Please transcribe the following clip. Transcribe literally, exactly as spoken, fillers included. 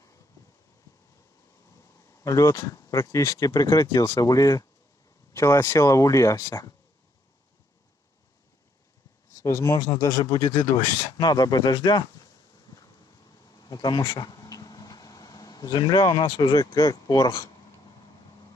Лед практически прекратился. В улье... Пчела села в улья вся. Возможно, даже будет и дождь. Надо бы дождя, потому что земля у нас уже как порох.